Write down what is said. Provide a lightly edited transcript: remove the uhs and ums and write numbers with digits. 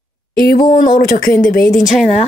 일본어로 적혀있는데 Made in China야?